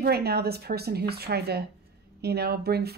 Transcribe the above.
Right now, this person who's trying to, you know, bring